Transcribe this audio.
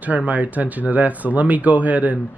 Turn my attention to that. So let me go ahead and